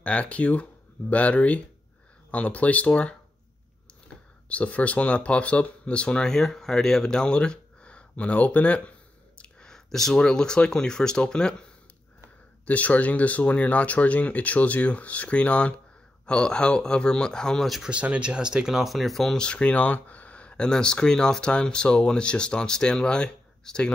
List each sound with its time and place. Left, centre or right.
0.0 s speech: centre
4.5 s speech: centre
12.6 s speech: left; by 17.8 s centre
17.8 s speech: centre